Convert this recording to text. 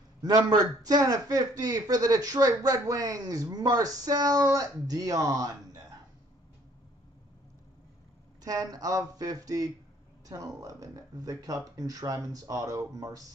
Number 10 of 50 for the Detroit Red Wings, Marcel Dionne. 10 of 50, 10-11, the Cup Enshrinements Auto, Marcel.